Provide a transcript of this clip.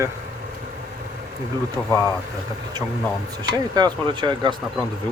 Glutowate, takie ciągnące się. I teraz możecie gaz na prąd.